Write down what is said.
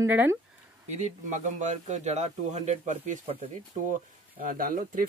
ఇది మగ్గం వర్క్ జడ 200 పర్ పీస్ పడుతుంది. దానిలో 3.